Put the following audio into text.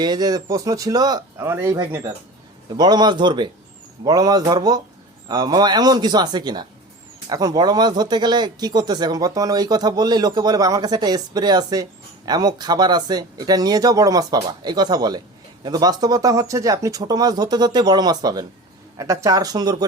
এই যে প্রশ্ন ছিল আমার এই ভাগ্নেটার, বড় মাছ ধরবে, বড় মাছ ধরবো মামা এমন কিছু আছে কিনা। এখন বড় মাছ ধরতে গেলে কি করতেছে এখন বর্তমানে, এই কথা বললেই লোকে বলে আমার কাছে একটা স্প্রে আছে, এমন খাবার আছে, এটা নিয়ে যাও বড় মাছ পাবা, এই কথা বলে। কিন্তু বাস্তবতা হচ্ছে যে আপনি ছোট মাছ ধরতে ধরতে বড় মাছ পাবেন। একটা চার সুন্দর করে।